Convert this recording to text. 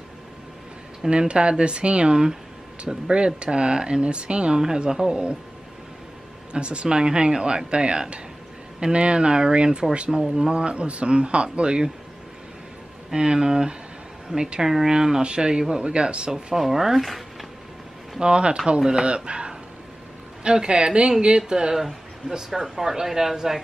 And then tied this hem to the bread tie, and this hem has a hole. And so somebody can hang it like that. And then I reinforced my little knot with some hot glue. And let me turn around and I'll show you what we got so far. Well, I'll have to hold it up. Okay, I didn't get the skirt part laid out exactly.